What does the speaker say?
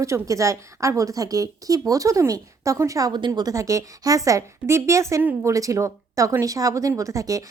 চমকে যায় আর বলতে থাকে, কি বলছো তুমি? তখন শাহাবুদ্দিন বলতে থাকে, হ্যাঁ স্যার, দিব্যা সেন বলেছিল। তখনই শাহাবুদ্দিন বলতে থাকে,